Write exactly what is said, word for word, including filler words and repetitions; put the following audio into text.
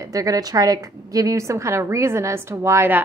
They're gonna try to give you some kind of reason as to why that